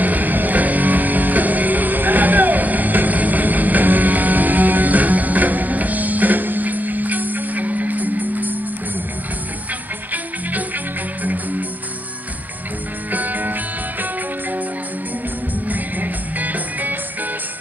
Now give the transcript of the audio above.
(no speech)